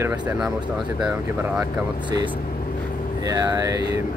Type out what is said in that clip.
Hirveästi enää muista, on sitä jonkin verran aikaa, mutta siis jäi.